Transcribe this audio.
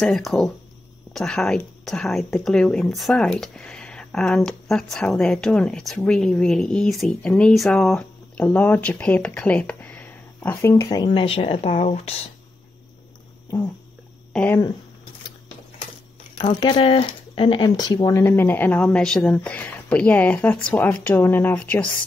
Circle to hide the glue inside, and that's how they're done. It's really, really easy. And these are a larger paper clip. I think they measure about, I'll get an empty one in a minute and I'll measure them. But yeah, that's what I've done, and I've just